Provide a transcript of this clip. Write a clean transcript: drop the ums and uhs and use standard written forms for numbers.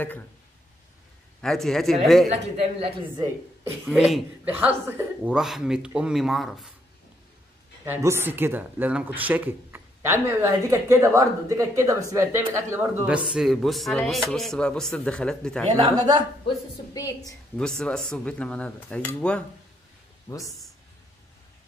فكرة. هاتي هاتي الباقي. الأكل تعمل الأكل إزاي؟ مين؟ بالحظ. ورحمة أمي ما اعرف. يعني بص كده، لأن أنا ما كنتش شاكك. يا عم دي كانت كده برضه، دي كانت كده، بس بقت تعمل اكل برضه. بس بص بقى، بص على إيه؟ بص بقى، بص الدخلات بتاعت هي اللي عامله ده. بص السبيت. بص بقى الصوت بيتنا منابع. أيوه بص.